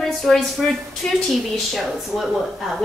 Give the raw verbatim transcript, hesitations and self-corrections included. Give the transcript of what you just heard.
Stories for two T V shows. What, what, uh,